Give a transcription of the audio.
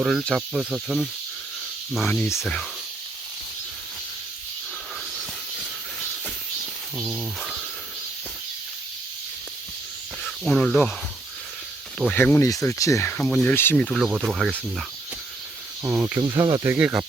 를 잡버섯은 많이 있어요. 오늘도 또 행운이 있을지 한번 열심히 둘러보도록 하겠습니다. 경사가 되게.